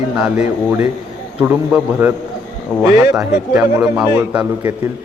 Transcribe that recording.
नाले, ओढे तुडुंब भरत वाहत आहेत. त्यामुळं मावळ तालुक्यातील.